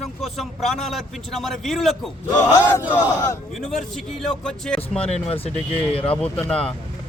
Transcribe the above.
కోసం ప్రాణాలు అర్పించిన మన వీరులకు యూనివర్సిటీలోకి వచ్చే ఉస్మానియా యూనివర్సిటీకి రాబోతున్న.